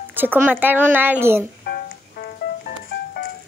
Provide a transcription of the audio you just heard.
Chico, mataron a alguien.